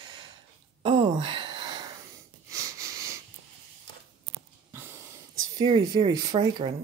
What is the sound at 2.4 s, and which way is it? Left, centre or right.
Wheeze, centre.